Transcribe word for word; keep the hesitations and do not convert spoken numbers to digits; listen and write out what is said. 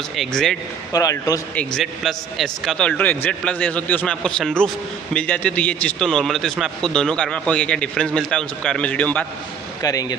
XZ और Altroz XZ plus S का। तो अल्ट्रोज XZ plus S होती है, उसमें आपको सनरूफ मिल जाती है, तो ये चीज़ तो नॉर्मल है। तो इसमें आपको दोनों कार में आपको क्या क्या डिफरेंस मिलता है उन सब कार में वीडियो में बात करेंगे।